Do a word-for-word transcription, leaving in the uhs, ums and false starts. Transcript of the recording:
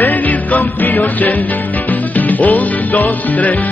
Venir con Pinochet. Un, dos, tres.